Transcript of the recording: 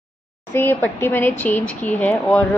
से ये पट्टी मैंने चेंज की है और।